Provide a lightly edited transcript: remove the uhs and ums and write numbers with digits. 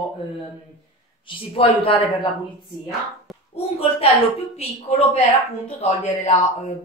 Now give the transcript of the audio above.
Ci si può aiutare per la pulizia. Un coltello più piccolo per appunto togliere la